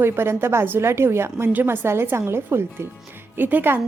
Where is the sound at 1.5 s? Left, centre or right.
Right.